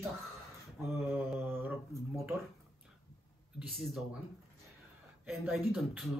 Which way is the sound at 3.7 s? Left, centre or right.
Centre.